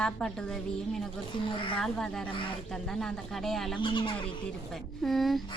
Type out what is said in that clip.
சாப்பாட்டு உதவியும் எனக்கு ஒரு சின்ன ஒரு வாழ்வாதாரம் மாதிரி தந்தால் நான் அந்த கடையால் முன்னேறிட்டு இருப்பேன்.